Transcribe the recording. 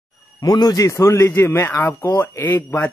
मोनू जी, सुन लीजिए, मैं आपको एक बात।